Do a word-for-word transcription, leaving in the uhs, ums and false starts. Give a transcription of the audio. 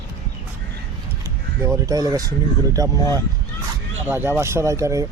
দেখো, এটা এলাকা সুইমিং পুল। এটা মনে হয় রাজা বাদশারা এখানে।